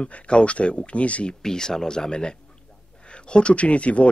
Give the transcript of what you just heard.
kao što je u knjizi pisano za mene. Hoću činiti volju.